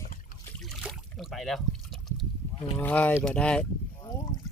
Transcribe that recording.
ไปแล้ว โอ้ย บ่ได้